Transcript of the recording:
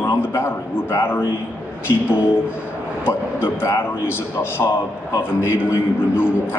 Around the battery. We're battery people, but the battery is at the hub of enabling renewable.